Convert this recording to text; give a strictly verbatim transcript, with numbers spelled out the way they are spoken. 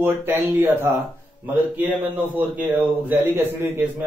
और टेन लिया था, मगर के M N O four के ऑक्सैलिक एसिड के केस में।